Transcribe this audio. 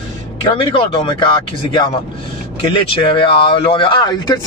Che non mi ricordo come cacchio si chiama, che Lecce aveva, lo aveva, ah, il terzino.